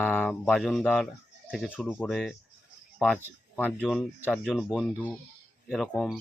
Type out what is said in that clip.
বাজনদার থেকে শুরু করে পাঁচজন চারজন বন্ধু এরকম।